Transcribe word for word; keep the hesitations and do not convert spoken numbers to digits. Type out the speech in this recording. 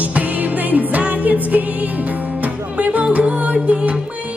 Південь, захід, схід, ми могутні, ми.